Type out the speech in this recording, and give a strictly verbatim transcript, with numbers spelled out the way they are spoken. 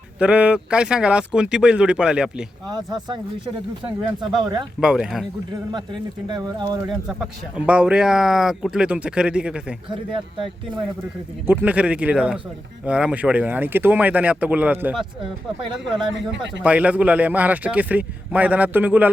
तर अ, काय सांगाल, आज कोणती बैलजोडी पळाली आपली? आज हा सांगवी शर्यत ग्रुप सांगवी यांचा बावऱ्या. बावऱ्या, हां. आणि गुडरेजन म्हात्रे, नितीन ड्रायव्हर आवारवाडी यांचा पक्षा. बावऱ्या कुठले तुमचं खरेदी का कसं आहे? खरेदी आता एक तीन महिन्यापूर्वी खरेदी केली. कुठनं खरेदी केली दादा? रामसवाडी. अ, रामेश्वरवाडी. आणि कितवं मैदान आहे आता गुलालातलं? पाच अं, प- पहिलाच गुलाल आम्ही घेऊन पाच. पहिलाच गुलाल आहे. महाराष्ट्र केसरी मैदानात तुम्ही गुलाल.